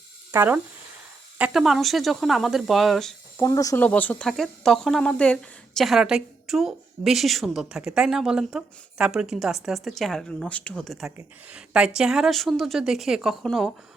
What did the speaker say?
কারণ একটা মানুষের যখন আমাদের বয়স 15-16 বছর থাকে তখন আমাদের চেহারাটা একটু বেশি সুন্দর থাকে, তাই না বলেন তো? তারপরে কিন্তু আস্তে আস্তে চেহারাটা নষ্ট হতে থাকে। তাই চেহারার সৌন্দর্য দেখে কখনো